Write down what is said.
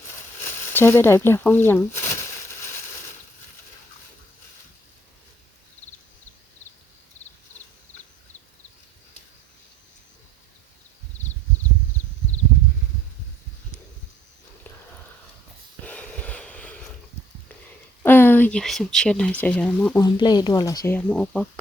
Tshaib peb daim pliag foob yees. Yog xyoo tshiab no xyov yuav muab ua nplej dua los xyov yuav muab ua pob.